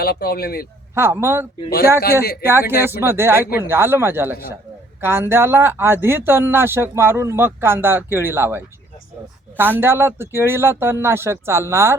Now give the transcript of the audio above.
त्याला प्रॉब्लेम येईल. हा, मग परत त्या एक मिनिट, एक मिनिट, एक केसमध्ये ऐकून घ्या, आलं माझ्या लक्षात. कांद्याला आधी तणनाशक मारून मग कांदा केळी लावायची. कांद्याला केळीला तणनाशक चालणार.